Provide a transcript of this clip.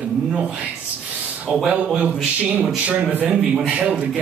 Noise. A well-oiled machine would churn with envy when held against.